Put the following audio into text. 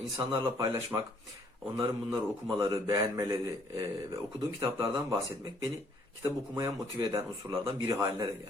İnsanlarla paylaşmak, onların bunları okumaları, beğenmeleri ve okuduğum kitaplardan bahsetmek beni kitap okumaya motive eden unsurlardan biri haline de geldi.